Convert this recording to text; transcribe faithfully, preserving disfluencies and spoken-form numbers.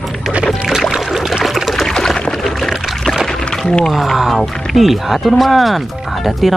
Wow, lihat teman-teman, ada.